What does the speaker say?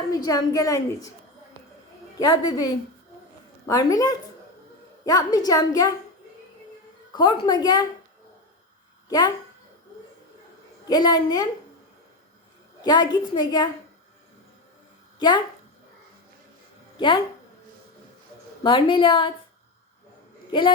Yapmayacağım, gel anneciğim. Gel bebeğim. Marmelat. Yapmayacağım, gel. Korkma, gel. Gel. Gel annem. Gel, gitme, gel. Gel. Gel. Marmelat. Gel.